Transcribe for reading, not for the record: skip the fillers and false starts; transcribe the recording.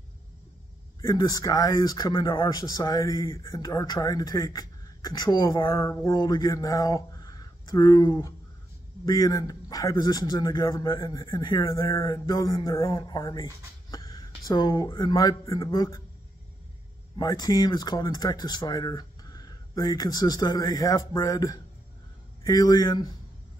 in disguise come into our society and are trying to take control of our world again now through being in high positions in the government and here and there and building their own army. So in the book, my team is called Infectus Fighter. They consist of a half-bred alien.